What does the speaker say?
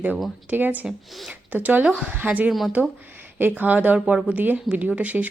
দেবো, ঠিক আছে? তো চলো আজকের মতো এই খাওয়া দাওয়ার পর্ব দিয়ে ভিডিওটা শেষ।